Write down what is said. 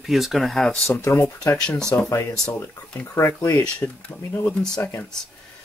Is going to have some thermal protection, so if I installed it incorrectly, it should let me know within seconds.